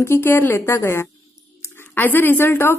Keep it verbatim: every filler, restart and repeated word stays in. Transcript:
उनकी केयर लेता गया। As a result of.